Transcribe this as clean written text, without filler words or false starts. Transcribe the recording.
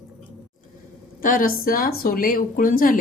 तर रस्सा सोले उकळून झाले.